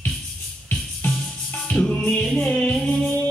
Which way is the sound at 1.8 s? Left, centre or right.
Centre.